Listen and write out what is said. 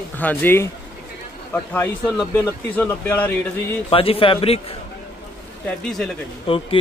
हाँ जी। 2890 2990 वाला rate C जी। भाजी फैब्रिक टैबी सिल्क है जी। ओके।